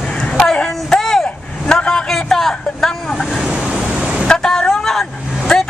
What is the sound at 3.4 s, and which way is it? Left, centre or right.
Vehicle, centre.